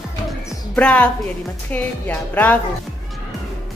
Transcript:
برافو يا ريما، très bien، bravo.